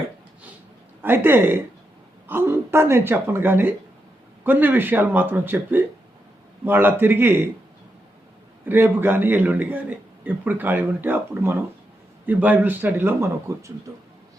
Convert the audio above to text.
అయితే అంతా నేను చెప్పను, కానీ కొన్ని విషయాలు మాత్రం చెప్పి మళ్ళా తిరిగి రేపు కానీ ఎల్లుండి కానీ ఎప్పుడు ఖాళీ ఉంటే అప్పుడు మనం ఈ బైబిల్ స్టడీలో మనం కూర్చుంటాం.